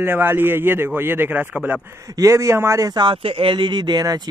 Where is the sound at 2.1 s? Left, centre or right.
Right.